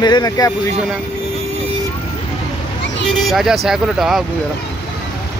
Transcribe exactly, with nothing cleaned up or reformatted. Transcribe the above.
मेरे ने क्या पोजीशन है। चाचा साइकिल हटा अगू जरा।